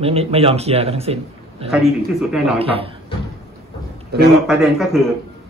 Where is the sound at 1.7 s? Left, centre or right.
Centre.